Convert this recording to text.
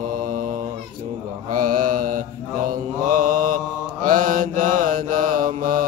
Subhanallah adada ma.